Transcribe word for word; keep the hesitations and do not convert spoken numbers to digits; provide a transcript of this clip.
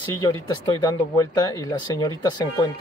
Sí, yo ahorita estoy dando vuelta y la señorita se encuentra.